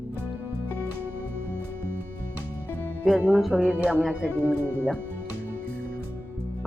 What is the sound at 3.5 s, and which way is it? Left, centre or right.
Speech, right.